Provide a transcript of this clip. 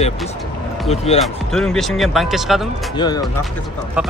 Deyapmiz. O'tib beramiz. 4000 5000 ga bankka chiqadimi? Yo'q, naqdga sotamiz. Faqat.